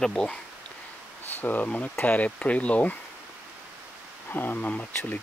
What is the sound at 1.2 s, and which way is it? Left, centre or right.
Speech, left.